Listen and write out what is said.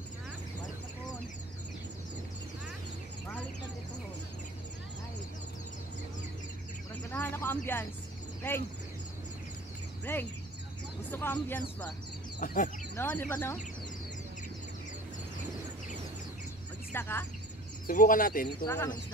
Balik na po. Balik na dito. Ay. Murag ganahan ako ambience. Leng. Leng. Gusto ko ambience ba? No, di ba no? Mag-isda ka? Subukan natin kung ano. Baka mag-isda.